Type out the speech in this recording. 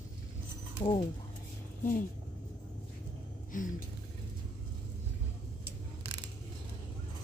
Oh.